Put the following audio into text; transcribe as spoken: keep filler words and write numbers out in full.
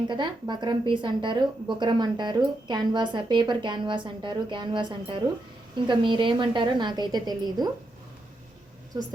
కదా, buckram piece అంటారు, బుక్రం అంటారు, canvas, paper canvas అంటారు, క్యాన్వాస్ అంటారు. ఇంకా మీరేమంటారో నాకైతే తెలీదు. చూస్తే.